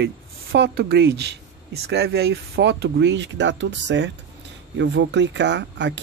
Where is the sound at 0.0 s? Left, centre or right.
Right.